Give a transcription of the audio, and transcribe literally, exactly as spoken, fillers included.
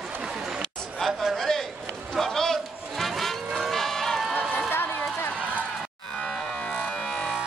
Ready? Charge on! There's Daddy right there.